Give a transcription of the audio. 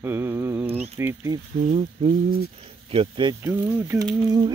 Poo, pee, pee, poo, poo, just a doo doo.